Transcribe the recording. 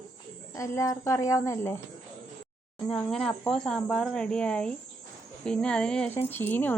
എല്ലാവർക്കും അറിയാവുന്നതല്ലേ. പിന്നെ അങ്ങനെ അപ്പവും സാമ്പാറും റെഡിയായി. പിന്നെ അതിന് ശേഷം ചീനി.